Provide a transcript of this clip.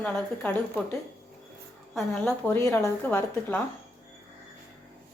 அளவுக்கு கடுகு போட்டு அது நல்லா பொரியிற அளவுக்கு வறுத்துக்கலாம்.